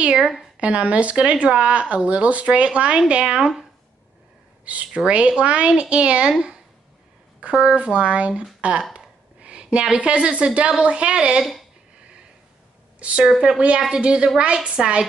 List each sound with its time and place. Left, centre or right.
0.2 s a woman's voice: centre
0.6 s a woman's voice: right
4.6 s speech: right
7.7 s speech: right
8.9 s a sound: right
10.8 s speech: right
13.0 s a woman's voice: right